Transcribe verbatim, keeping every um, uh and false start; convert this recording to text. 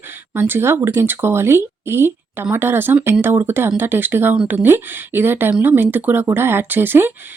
మంచిగా ఉడికించుకోవాలి. ఈ టమాటా రసం ఎంత ఉడికితే అంత టేస్టీగా ఉంటుంది. ఇదే టైంలో మెంతికూర కూడా యాడ్ చేసి.